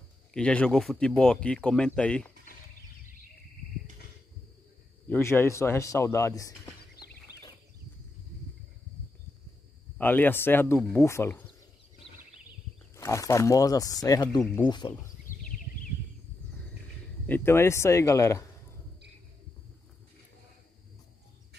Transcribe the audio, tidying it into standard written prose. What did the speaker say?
Quem já jogou futebol aqui, comenta aí. E hoje aí só resta saudades. Ali a Serra do Búfalo. A famosa Serra do Búfalo. Então é isso aí, galera.